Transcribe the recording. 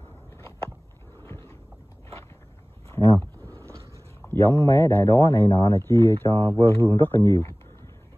Thấy không? Giống mé đại đó này nọ là chia cho vơ hương rất là nhiều.